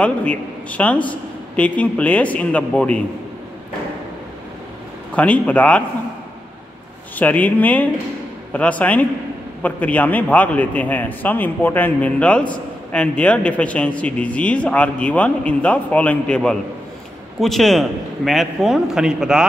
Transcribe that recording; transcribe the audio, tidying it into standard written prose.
Reactions taking place in the body. खनिज पदार्थ शरीर में रासायनिक प्रक्रिया में भाग लेते हैं। Some important minerals and their deficiency disease are given in the following table. कुछ महत्वपूर्ण खनिज पदार्थ।